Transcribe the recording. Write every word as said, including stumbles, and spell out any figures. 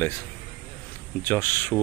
Joshua.